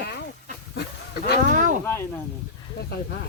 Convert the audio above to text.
อ้าว ได้นั่น ใส่ผ้า